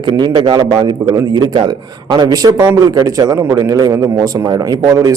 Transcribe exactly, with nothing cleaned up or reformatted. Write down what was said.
நீண்ட கால பாதிப்புகள் வந்து இருக்காது. ஆனால் விஷப்பாம்புகள் கடிச்சாதான் நம்மளுடைய நிலை வந்து மோசமாயிடும். இப்போ அதோடைய